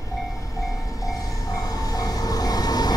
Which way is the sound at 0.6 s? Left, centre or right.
Left.